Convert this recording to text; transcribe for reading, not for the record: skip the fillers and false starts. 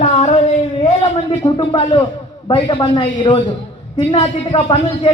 60,000 మంది కుటుంబాలు బయటపడినాయి. ఈరోజు చిన్న చితక పనులు.